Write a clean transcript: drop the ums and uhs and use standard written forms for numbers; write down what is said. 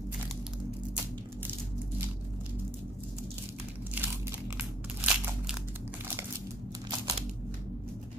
(no speech)